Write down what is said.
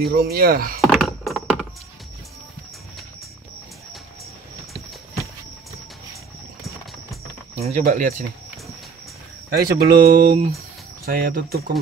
Romnya. Nah, coba lihat sini. Tapi sebelum saya tutup.